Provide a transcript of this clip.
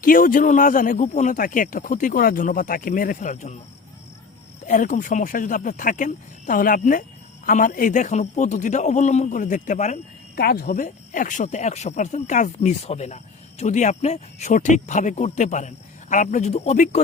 কেউ যেন না জানে, গোপনে তাকে একটা ক্ষতি করার জন্য বা তাকে মেরে ফেলার জন্য। এরকম সমস্যা যদি আপনি থাকেন, তাহলে আপনি আমার এই দেখানো পদ্ধতিটা অবলম্বন করে দেখতে পারেন। কাজ হবে 100-তে 100%, কাজ মিস হবে না, যদি আপনি সঠিকভাবে করতে পারেন। আর আপনি যদি অভিজ্ঞ।